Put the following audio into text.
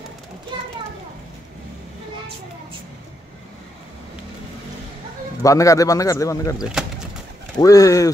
बंद कर दे, बंद कर दे, बंद कर दे। ओए।